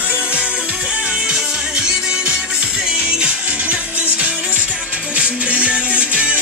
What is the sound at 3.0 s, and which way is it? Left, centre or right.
Music, right.